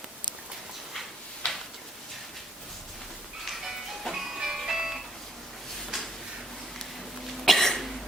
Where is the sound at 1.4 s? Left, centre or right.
Left.